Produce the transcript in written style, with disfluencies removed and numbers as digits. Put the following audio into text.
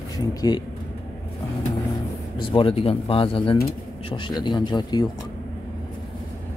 Chunki biz boradigan bazalarni shoshiladigan joyi yo'q.